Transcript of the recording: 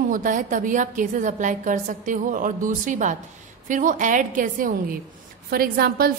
होता है तभी आप केसेस अप्लाई कर सकते हो। और दूसरी बात, फिर वो ऐड कैसे होंगे? For example,